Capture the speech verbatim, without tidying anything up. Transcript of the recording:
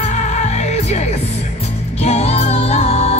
Yes. Caroline.